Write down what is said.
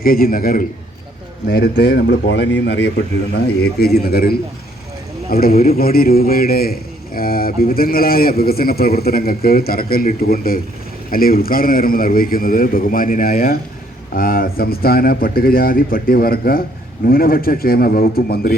AKG നഗറിൽ, നേരത്തെ നമ്മൾ കോളനി എന്നറിയപ്പെട്ടിരുന്ന AKG നഗറിൽ അവിടെ 1 കോടി രൂപയുടെ വിവിധങ്ങളായ വികസന പ്രവർത്തനങ്ങൾക്ക് തറക്കല്ലിട്ടുകൊണ്ട് അല്ലെങ്കിൽ ഉദ്ഘാടന കർമ്മം നിർവഹിക്കുന്നത് ബഹുമാന്യനായ സംസ്ഥാന പട്ടികജാതി പട്ടികവർഗ ന്യൂനപക്ഷ ക്ഷേമ വകുപ്പ് മന്ത്രി.